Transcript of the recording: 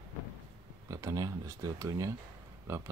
Kelihatannya ada CO2 nya.